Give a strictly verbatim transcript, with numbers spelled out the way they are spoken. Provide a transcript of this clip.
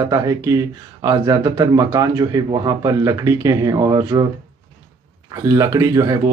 जाता है कि ज़्यादातर मकान जो है वहाँ पर लकड़ी के हैं और लकड़ी जो है वो।